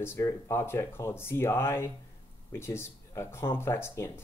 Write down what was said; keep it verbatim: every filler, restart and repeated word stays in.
This very object called Z I, which is a complex int.